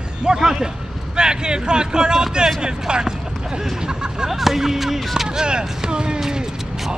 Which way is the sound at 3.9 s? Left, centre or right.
Right.